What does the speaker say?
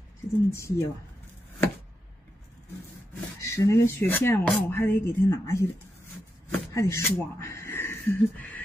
就这么切吧。使那个雪片，完了我还得给它拿下来，还得刷。